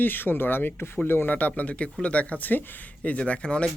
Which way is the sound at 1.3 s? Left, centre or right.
Left.